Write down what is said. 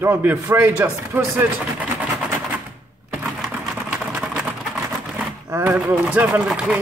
Don't be afraid, just push it. And it will definitely